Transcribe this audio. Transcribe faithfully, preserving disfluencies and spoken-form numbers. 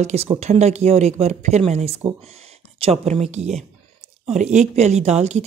के इसको ठंडा किया और एक बार फिर मैंने इसको चॉपर में की है। और एक प्याली दाल की।